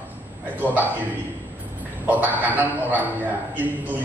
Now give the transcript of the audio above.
Nah, itu otak kiri. Otak kanan orangnya.